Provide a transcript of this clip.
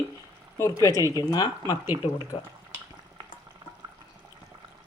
നുറുക്കി വെച്ചിരിക്കുന്ന മത്തിയിട്ട് കൊടുക്കുക.